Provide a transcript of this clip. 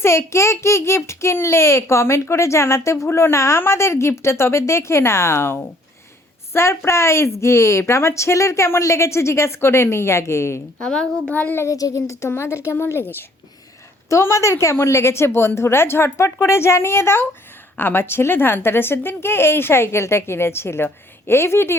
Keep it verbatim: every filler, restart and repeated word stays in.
সে কে কি গিফট কিনলে কমেন্ট করে জানাতে ভুলো না। আমাদের গিফটটা তবে দেখে নাও, সারপ্রাইজ গিফট। আমার ছেলের কেমন লেগেছে জিজ্ঞাসা করে নিই আগে। আমার খুব ভালো লেগেছে, কিন্তু তোমাদের কেমন লেগেছে? তোমাদের কেমন লেগেছে বন্ধুরা ঝটপট করে জানিয়ে দাও। আমার ছেলে ধনতেরাসের দিনকে এই সাইকেলটা কিনেছিল। এই ভিডিও।